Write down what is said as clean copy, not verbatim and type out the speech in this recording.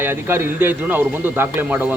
ಅಧಿಕಾರಿ ಇಲ್ಲದೇ ಇದ್ರು ಅವ್ರು ಬಂದು ದಾಖಲೆ ಮಾಡುವ.